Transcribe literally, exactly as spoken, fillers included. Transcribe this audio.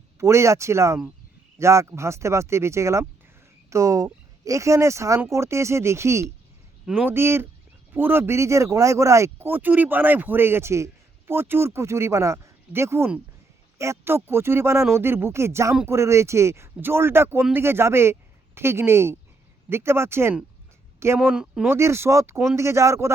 পড়ে যাচ্ছিলাম, যাক ভাসতে ভাসতে বেঁচে গেলাম। তো এখানে স্নান করতে এসে দেখি নদীর পুরো ব্রিজের গোড়ায় গোড়ায় কচুরিপানায় ভরে গেছে, প্রচুর কচুরিপানা। দেখুন এত কচুরিপানা নদীর বুকে জাম করে রয়েছে, জলটা কোন দিকে যাবে ঠিক নেই। দেখতে পাচ্ছেন কেমন নদীর স্রোত কোন দিকে যাওয়ার কথা।